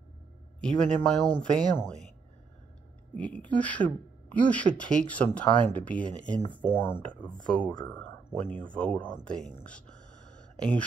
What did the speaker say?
Even in my own family. You should take some time to be an informed voter when you vote on things. And you